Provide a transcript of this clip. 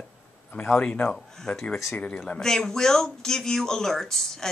I mean, how do you know that you've exceeded your limit? They will give you alerts.